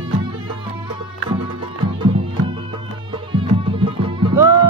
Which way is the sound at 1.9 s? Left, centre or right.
Centre.